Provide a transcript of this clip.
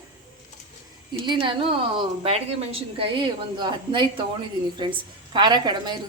ಇಲ್ಲಿ ನಾನು ಬ್ಯಾಡಗಿ ಮೆಣಸಿನ್ಕಾಯಿ ಒಂದು 15 ತೊಗೊಂಡಿದ್ದೀನಿ ಫ್ರೆಂಡ್ಸ್. ಖಾರ ಕಡಿಮೆ ಇರುತ್ತೆ.